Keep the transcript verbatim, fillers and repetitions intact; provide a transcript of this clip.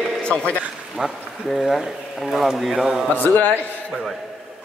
Xong khoanh tay. Mắt ghê đấy, anh có làm gì đâu. Mắt giữ đấy. Bảy bảy.